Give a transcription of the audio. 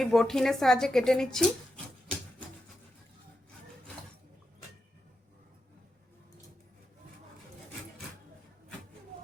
বঠিনের সাহায্যে কেটে নিচ্ছি।